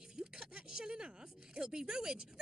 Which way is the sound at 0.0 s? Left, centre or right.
Centre.